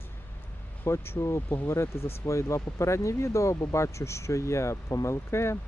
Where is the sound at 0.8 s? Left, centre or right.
Left.